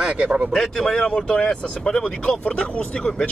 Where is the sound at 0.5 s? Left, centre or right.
Centre.